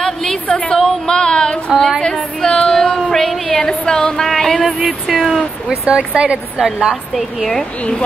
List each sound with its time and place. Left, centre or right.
0.0 s a sound: centre
4.3 s music: centre
4.8 s speech: centre
5.9 s speech: right
7.2 s speech: centre